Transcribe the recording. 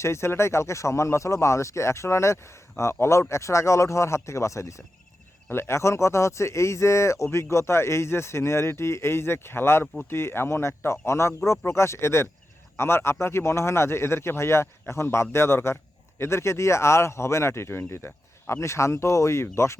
সেই ছেলেটাই কালকে সম্মান বাঁচালো, বাংলাদেশকে 100 রানের অল আউট, 100-র আগে অল আউট হওয়ার হাত থেকে বাঁচাই দিছে। তাহলে এখন কথা হচ্ছে, এই যে অভিজ্ঞতা, এই যে সিনিয়রিটি, এই যে খেলার প্রতি এমন একটা অনাগ্রহ প্রকাশ এদের, আপনার কি মনে হয় না যে এদেরকে ভাইয়া এখন বাদ দেওয়া দরকার? এদেরকে দিয়ে আর হবে না টি-20তে। আপনি শান্ত ওই 10